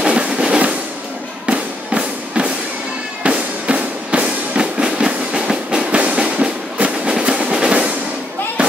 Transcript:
(no speech)